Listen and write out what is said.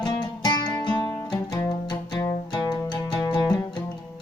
(no speech)